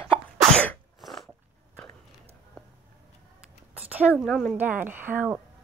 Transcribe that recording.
To tell Mom and Dad how